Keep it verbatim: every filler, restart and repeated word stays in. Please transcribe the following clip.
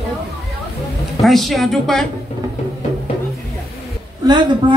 Ẹ ṣé, àdúpẹ́. Let the.